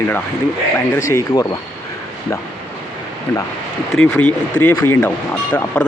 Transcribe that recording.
ഉണ്ടടാ, ഇത് ഭയങ്കര ഷെയ്ക്ക് കുറവാണ്. ഇതാ കണ്ടാ, ഇത്രയും ഫ്രീ ഉണ്ടാവും. അപ്പുറത്തെ.